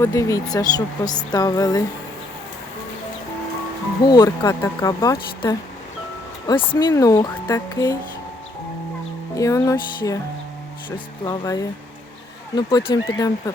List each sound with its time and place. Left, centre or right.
0.0 s speech: centre
4.0 s speech: centre
9.3 s speech: centre